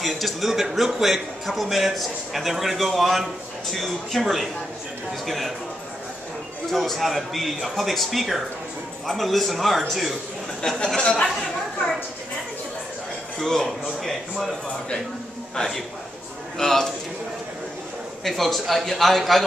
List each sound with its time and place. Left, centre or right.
0.0 s a man's voice: centre
6.7 s a man's voice: centre
10.6 s speech: centre
13.4 s a man's voice: centre
15.5 s a man's voice: centre
18.2 s a man's voice: centre